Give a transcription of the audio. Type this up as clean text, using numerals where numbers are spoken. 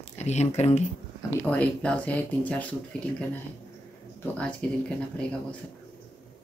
अभी हेम करूँगी। अभी और एक ब्लाउज़ है, 3-4 सूट फिटिंग करना है, तो आज के दिन करना पड़ेगा वो सब।